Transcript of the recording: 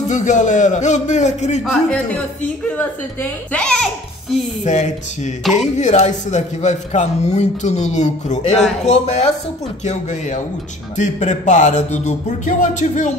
Galera. Eu nem acredito. Ó, eu tenho 5 e você tem 7. 7. Quem virar isso daqui vai ficar muito no lucro. Vai. Eu começo porque eu ganhei a última. Se prepara, Dudu, porque eu ativei o